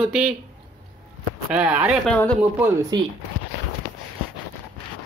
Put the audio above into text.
அரை வந்து 30 சி.